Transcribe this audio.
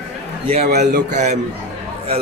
Yeah, well, look, a